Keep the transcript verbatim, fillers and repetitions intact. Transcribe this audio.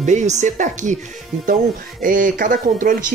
B e o C tá aqui. Então, é, cada controle